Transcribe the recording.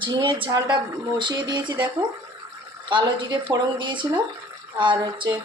ঝিঙের ঝালটা বসিয়ে দিয়েছি, দেখো কালো জিরে ফোড়ন দিয়েছিলাম, আর হচ্ছে।